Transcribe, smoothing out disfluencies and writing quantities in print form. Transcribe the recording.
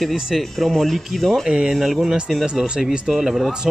Que dice cromo líquido, en algunas tiendas los he visto, la verdad son